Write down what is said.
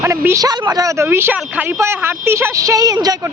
মানে বিশাল মজা হতো, বিশাল। খালি পায়ে হাঁটতিস আর সেই এনজয়।